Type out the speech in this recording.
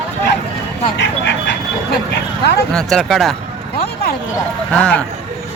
हां, चला काढा. हां.